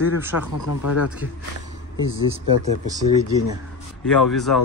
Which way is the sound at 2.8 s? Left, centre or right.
Centre.